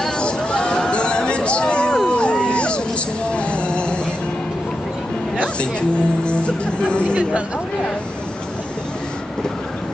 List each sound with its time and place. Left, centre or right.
0.2 s a sound: left
3.3 s music: left
5.6 s music: left